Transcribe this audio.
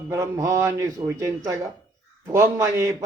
బ్రహ్మాన్ని సూచించగా త్వం అనే.